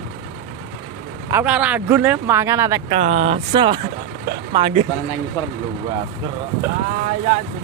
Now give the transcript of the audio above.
Aku karo Agun ya mangan ate kesel. Manggil. Nang ngisor luas. Ayo.